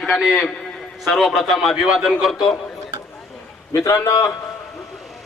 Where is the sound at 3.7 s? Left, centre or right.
Left.